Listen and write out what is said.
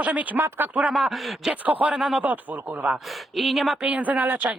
Może mieć matka, która ma dziecko chore na nowotwór, kurwa, i nie ma pieniędzy na leczenie.